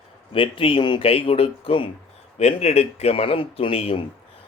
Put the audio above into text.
வெற்றியும் கைகொடுக்கும், வென்றெடுக்க மனம் துணியும்.